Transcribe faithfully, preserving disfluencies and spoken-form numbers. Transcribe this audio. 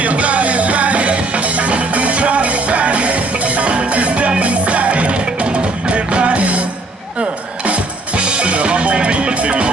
Ride it, ride it, don't try to fight it. Just step inside it and ride it. Uh. Up on me, baby.